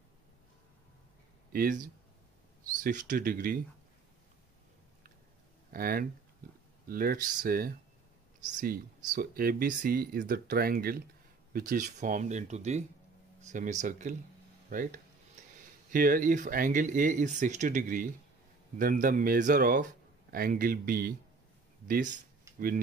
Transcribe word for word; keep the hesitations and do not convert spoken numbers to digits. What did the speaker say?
is sixty degree and let's say C. So A B C is the triangle which is formed into the semicircle, right? Here if angle A is sixty degree, then the measure of angle B, this we